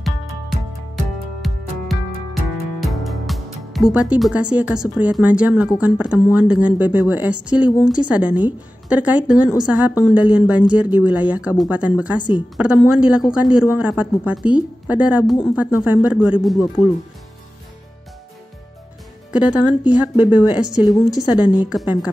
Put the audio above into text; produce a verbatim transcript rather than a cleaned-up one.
Bupati Bekasi Eka Soepriatmaja melakukan pertemuan dengan B B W S Ciliwung Cisadane terkait dengan usaha pengendalian banjir di wilayah Kabupaten Bekasi. Pertemuan dilakukan di ruang rapat Bupati pada Rabu empat November dua ribu dua puluh. Kedatangan pihak B B W S Ciliwung Cisadane ke Pemkab